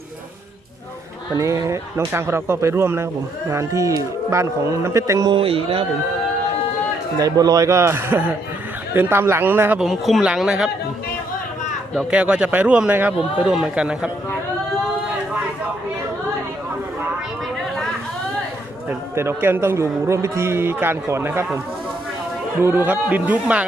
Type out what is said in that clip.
วันนี้น้องช้างของเราก็ไปร่วมนะครับผมงานที่บ้านของน้ำเพชรแตงโมอีกนะครับผม ในบัวลอยก็ เดินตามหลังนะครับ ผมคุมหลังนะครับ ดอกแก้วก็จะไปร่วมนะครับ ผมไปร่วมเหมือนกันนะครับ แต่ดอกแก้วต้องอยู่ร่วมพิธีการก่อนนะครับ ผม ดูครับดินยุบมาก